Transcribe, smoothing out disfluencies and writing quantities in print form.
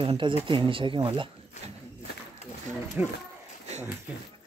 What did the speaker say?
घन्टा जति हिँडिसक्यौँ होला।